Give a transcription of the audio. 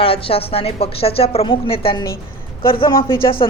काळात शासनाने पक्षाच्या प्रमुख नेत्यांनी कर्जमाफीच्या.